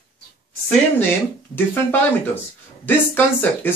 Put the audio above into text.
Same name, different parameters. This concept is